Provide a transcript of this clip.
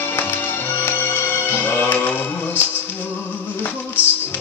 Thou must little star.